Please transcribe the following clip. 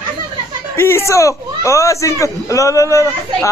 Piso. Oh, 5. Lo, lo, lo.